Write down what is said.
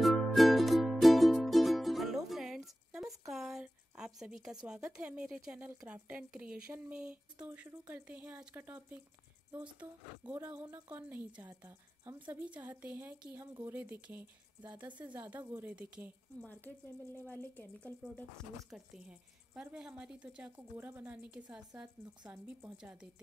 Hello friends, नमस्कार। आप सभी का स्वागत है मेरे channel craft and creation में। तो शुरू करते हैं आज का टॉपिक। दोस्तों, गोरा होना कौन नहीं चाहता। हम सभी चाहते हैं कि हम गोरे दिखें, ज़्यादा से ज़्यादा गोरे दिखें। मार्केट में मिलने वाले chemical products use करते हैं, पर वह हमारी त्वचा को गोरा बनाने के साथ साथ नुकसान भी पहुंचा देते।